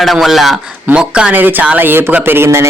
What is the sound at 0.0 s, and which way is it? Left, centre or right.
A man's voice, centre.